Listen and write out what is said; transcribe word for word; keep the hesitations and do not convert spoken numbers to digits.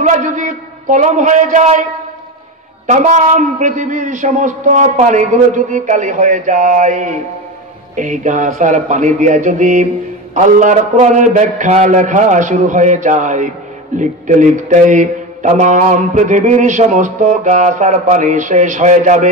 যদি কলম হয়ে যায়, তামাম পৃথিবীর সমস্ত পানিগুলো যদি কালি হয়ে যায়, এই গাছ আর পানি দিয়ে যদি আল্লাহর কোরআনের ব্যাখ্যা লেখা শুরু হয়ে যায়, লিখতে লিখতে তামাম পৃথিবীর সমস্ত গাছ আর পানি শেষ হয়ে যাবে।